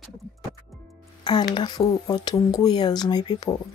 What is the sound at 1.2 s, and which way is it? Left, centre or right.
Music, centre.